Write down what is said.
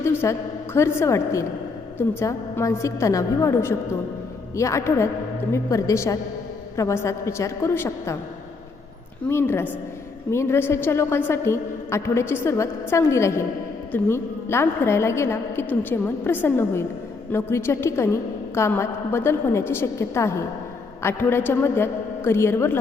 दिवसात खर्च वाढतील. तुमचा मानसिक तणावही वाढू शकतो. या आठवड्यात तुम्ही परदेशात प्रवासात विचार करू शकता. मीन रास. मीन राशीच्या लोकांसाठी आठवड्याची सुरुवात चांगली राहील. तुम्ही लांब फिरायला गेला की तुमचे मन प्रसन्न होईल. नोकरीच्या ठिकाणी कामात बदल होण्याची शक्यता आहे. आठवड्याच्या मध्यात करिअरवर.